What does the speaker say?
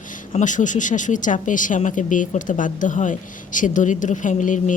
আমার শ্বশুর শাশুড়ির চাপে সে আমাকে বিয়ে করতে বাধ্য হয়। সে দরিদ্র ফ্যামিলির মেয়ে।